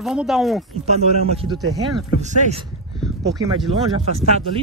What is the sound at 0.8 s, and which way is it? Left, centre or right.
Speech, right.